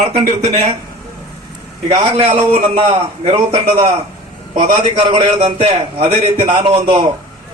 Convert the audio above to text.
ಮಾಡ್ಕೊಂಡಿರ್ತೀನಿ. ಈಗಾಗಲೇ ಹಲವು ನನ್ನ ನೆರವು ತಂಡದ ಪದಾಧಿಕಾರಿಗಳು ಹೇಳಿದಂತೆ ಅದೇ ರೀತಿ ನಾನು ಒಂದು.